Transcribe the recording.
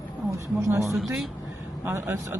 Ось, можна сюди, а.